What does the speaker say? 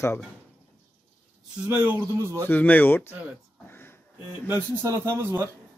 Abi. Süzme yoğurdumuz var. Süzme yoğurt. Evet. Mevsim salatamız var.